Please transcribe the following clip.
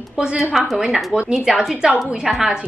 或是他可能会难过，你只要去照顾一下他的情。